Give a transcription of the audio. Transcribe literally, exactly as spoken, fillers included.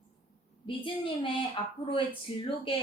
리즈님의 앞으로의 진로 계획.